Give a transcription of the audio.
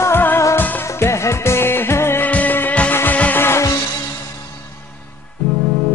कहते हैं।